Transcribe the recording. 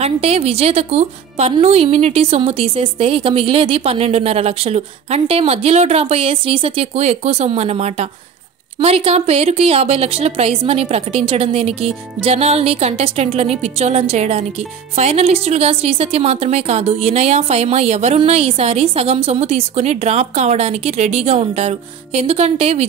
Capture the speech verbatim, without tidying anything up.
అంటే విజేతకు పన్ను, ఇమ్యూనిటీ సొమ్ము తీసేస్తే ఇక మిగిలేది పన్నెండున్నర లక్షలు. అంటే మధ్యలో డ్రాప్ అయ్యే శ్రీసత్యకు ఎక్కువ సొమ్ము అన్నమాట. మరిక పేరుకి యాభై లక్షల ప్రైజ్ మనీ ప్రకటించడం దేనికి? జనాల్ని, కంటెస్టెంట్లని పిచ్చోళ్ళని చేయడానికి. ఫైనలిస్టులుగా శ్రీసత్య మాత్రమే కాదు, ఇనయా, ఫైమా ఎవరున్నా ఈసారి సగం సొమ్ము తీసుకుని డ్రాప్ కావడానికి రెడీగా ఉంటారు. ఎందుకంటే.